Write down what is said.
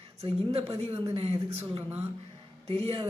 So இந்த பதிவு வந்து நான் எதுக்கு சொல்கிறேன்னா, தெரியாத.